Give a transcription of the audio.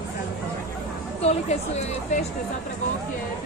Tolike su joj fešte zapravo ovdje.